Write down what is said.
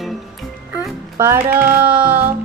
Bottle.